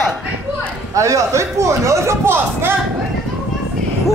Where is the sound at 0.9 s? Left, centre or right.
Right.